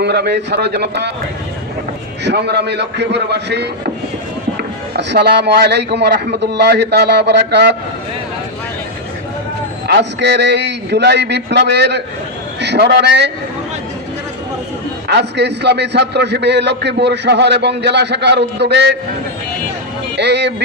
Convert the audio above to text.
সংগ্রামী ছাত্র জনতা, সংগ্রামী লক্ষ্মীপুরবাসী, আসসালামু আলাইকুম রহমতুল্লাহ তাআলা বারাকাত। আজকের এই জুলাই বিপ্লবের স্মরণে আজকে ইসলামী ছাত্র শিবির লক্ষ্মীপুর শহর এবং জেলা শাখার উদ্যোগে এই।